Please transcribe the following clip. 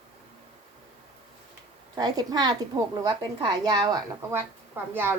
ใช้15 16หรือว่าเป็นขายาวอ่ะเราก็วัดความยาว